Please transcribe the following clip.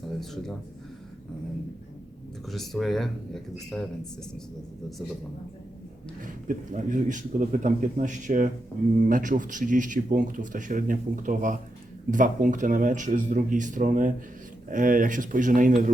Na lewym skrzydle. Wykorzystuję je, jakie dostaję, więc jestem zadowolony. Jeszcze tylko dopytam, 15 meczów, 30 punktów, ta średnia punktowa, 2 punkty na mecz. Z drugiej strony, jak się spojrzy na inne